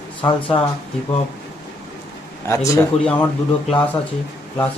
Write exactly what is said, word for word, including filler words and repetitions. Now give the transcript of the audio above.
Salsa, hip hop আচ্ছা। এগুলোই করি। আমার দুটো ক্লাস আছে, ক্লাস।